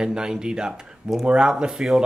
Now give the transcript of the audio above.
And 90'd up. When we're out in the field,